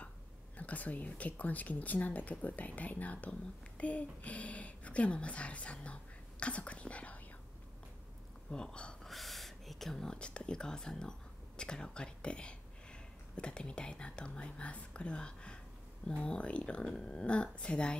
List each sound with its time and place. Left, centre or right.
0.6 s speech: left
8.5 s speech: centre
9.0 s speech: centre